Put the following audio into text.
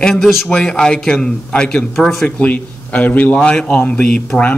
And this way I can perfectly rely on the